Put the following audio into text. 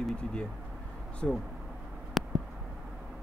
It there. So.